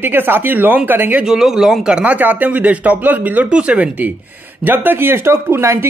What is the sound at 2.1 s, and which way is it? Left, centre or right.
Speech, right.